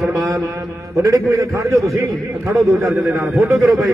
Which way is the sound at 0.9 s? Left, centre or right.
Right.